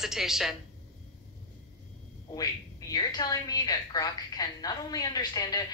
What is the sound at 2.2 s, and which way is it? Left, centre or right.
A woman's voice, centre.